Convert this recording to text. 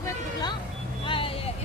கொடுக்கலாம்.